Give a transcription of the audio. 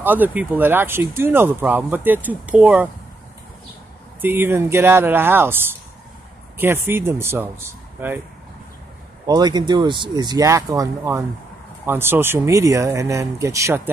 Other people that actually do know the problem, but they're too poor to even get out of the house. Can't feed themselves, right? All they can do is yak on social media and then get shut down.